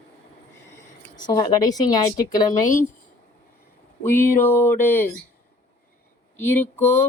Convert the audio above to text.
கடைசி ஞாயிற்றுக்கிழமை உயிரோடு இருக்கோ.